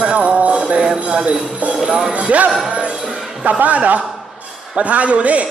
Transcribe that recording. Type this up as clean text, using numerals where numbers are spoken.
นองเต็มตลิ่ง เดี๋ยว กลับบ้านเหรอ ประธานอยู่นี่